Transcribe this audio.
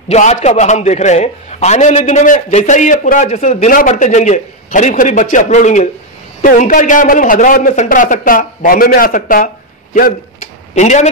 जो आज का हम देख रहे हैं, आने वाले दिनों में जैसा ही ये पूरा जैसे दिना बढ़ते जाएंगे, करीब करीब बच्चे अपलोड होंगे, तो उनका क्या है मालूम, हैदराबाद में सेंटर आ सकता, बॉम्बे में आ सकता, या इंडिया में।